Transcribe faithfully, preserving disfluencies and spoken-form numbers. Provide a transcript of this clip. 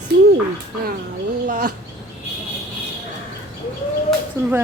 চুল আল্লাহ। চুল।